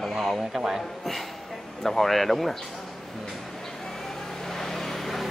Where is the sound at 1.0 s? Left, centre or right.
Centre.